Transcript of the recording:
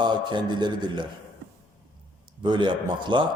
Kendileridirler. Böyle yapmakla.